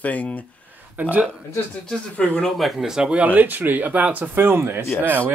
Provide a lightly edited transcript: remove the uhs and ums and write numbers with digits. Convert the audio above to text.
thing. And just to prove we're not making this up, we are literally about to film this now. We